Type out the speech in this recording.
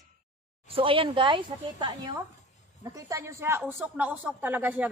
So ayan guys, nakita nyo? Nakita nyo siya, usok na usok talaga siya.